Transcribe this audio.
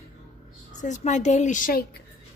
This is my daily shake.